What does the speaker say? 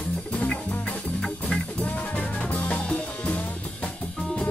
(no speech)